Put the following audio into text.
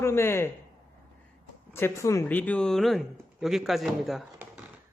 의 제품 리뷰는 여기까지입니다.